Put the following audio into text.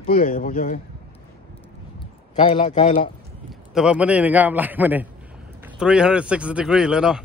ເປື່ອຍພວກເຈົ້າ ໃກ້ລະ ໃກ້ລະ ແຕ່ວ່າມື້ນີ້ນີ້ງາມຫຼາຍ ມື້ນີ້ 360 degree ເລີຍເນາະ.